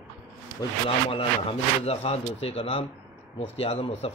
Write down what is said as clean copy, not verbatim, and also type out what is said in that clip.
हुज्जतुल मौलाना हामिद रज़ा खान, दूसरे का नाम मुफ्ती आज़म मुस्तफ़ा।